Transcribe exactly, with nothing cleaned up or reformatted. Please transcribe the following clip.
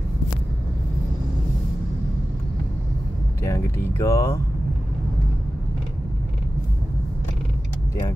Tiang ketiga. Tiang.